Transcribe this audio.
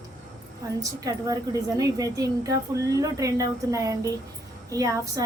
మంచి cut work design. ఇవైతే ఇంకా ఫుల్ ట్రెండ్ అవుతున్నాయండి ఈ హాఫ్.